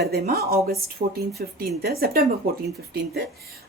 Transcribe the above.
August 14, 15th, September 14, 15th.